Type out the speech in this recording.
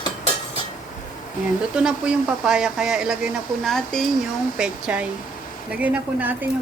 Ayan, luto na po yung papaya, kaya ilagay na po natin yung pechay. Ilagay na po natin yung